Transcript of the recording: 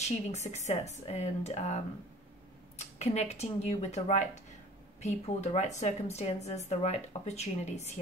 Achieving success and connecting you with the right people, the right circumstances, the right opportunities here.